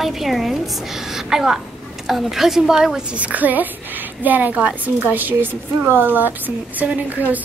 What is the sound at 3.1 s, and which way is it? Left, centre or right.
A woman's voice, right.